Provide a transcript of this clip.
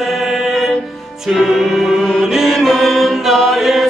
주님은 나의.